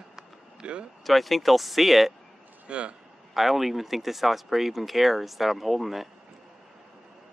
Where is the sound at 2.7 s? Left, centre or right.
Right.